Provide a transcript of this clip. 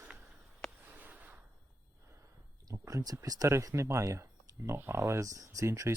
Ну, в принципі, старих немає. Ну, але з іншої